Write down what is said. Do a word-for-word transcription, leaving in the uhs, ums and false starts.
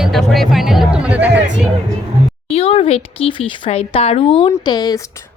তারপরে final look তোমাদের দেখাচ্ছি। পিওর ভেটকি ফিশ ফ্রাই, দারুণ টেস্ট।